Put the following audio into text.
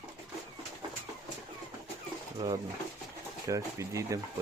Ладно, зараз підійдемо.